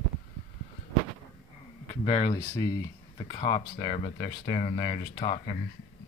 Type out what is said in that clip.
You can barely see the cops there, but they're standing there just talking.